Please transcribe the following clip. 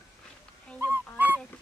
Hay dùng ở.